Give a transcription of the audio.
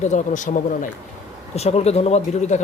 যাওয়ার কোনো সম্ভাবনা নাই। তো সকলকে ধন্যবাদ ভিডিওটি দেখা।